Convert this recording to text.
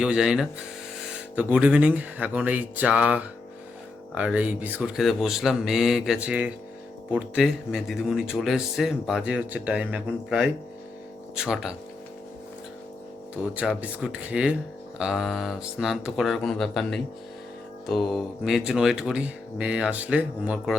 জানি না। তো গুড ইভিনিং। এখন এই চা আর এই বিস্কুট খেতে বসলাম। মেয়ে গেছে পড়তে, মেয়ে দিদিমণি চলে এসছে। বাজে হচ্ছে টাইম এখন প্রায় 6টা। তো চা বিস্কুট খেয়ে স্নান তো করার কোনো ব্যাপার নেই। তো মেয়ের জন্য ওয়েট করি, মেয়ে আসলে হোমওয়ার্ক করা।